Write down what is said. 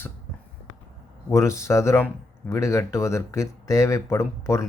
ஒரு சதுரம் வீடு கட்டுவதற்கு தேவைப்படும் பொருள்.